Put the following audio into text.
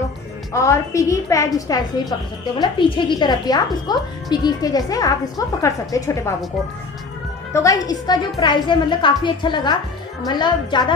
और piggy bag style से भी पकड़ सकते हो, मतलब पीछे की तरफ भी आप इसको पिगी के जैसे आप इसको पकड़ सकते हो छोटे बाबू को। तो गाइस इसका जो प्राइस है मतलब काफ़ी अच्छा लगा, मतलब ज़्यादा।